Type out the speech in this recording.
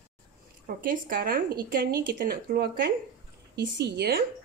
Okey, sekarang ikan ni kita nak keluarkan isi ya.